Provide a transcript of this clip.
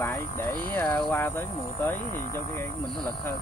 Lại để qua tới cái mùa tới thì cho cái cây của mình nó lực hơn.